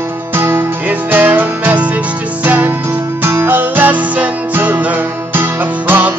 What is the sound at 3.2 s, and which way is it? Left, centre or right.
Music, right.